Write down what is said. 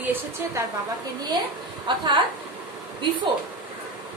এসেছে তার বাবাকে নিয়ে, অর্থাৎ বিফোর।